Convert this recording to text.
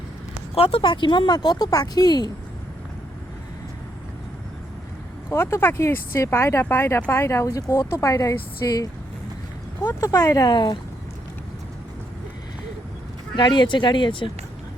কত পাখি মাম্মা, কত পাখি, কত পাখি এসছে। পায়রা পায়রা পায়রা, ওই যে কত পায়রা এসছে, কত পায়রা। গাড়ি আছে, গাড়ি আছে।